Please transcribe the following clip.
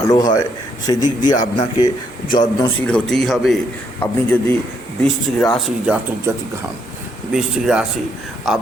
ভালো হয়, সেদিক দিয়ে আপনাকে যত্নশীল হতেই হবে। আপনি যদি বৃশ্চিক রাশির জাতক জাতিকা হন, বৃশ্চিক রাশি।